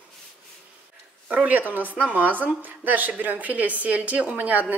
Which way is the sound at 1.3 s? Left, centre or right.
Right.